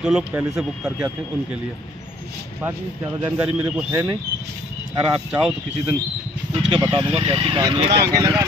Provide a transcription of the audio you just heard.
जो लोग पहले से बुक करके आते हैं उनके लिए। बाकी ज़्यादा जानकारी मेरे को है नहीं, अगर आप चाहो तो किसी दिन पूछ के बता दूंगा कैसी कहानी है, क्या कहानी है।